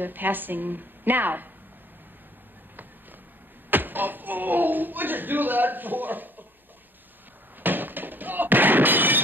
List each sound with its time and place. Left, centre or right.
0.0 s a woman's voice: right
3.7 s speech: right
7.6 s a sound: right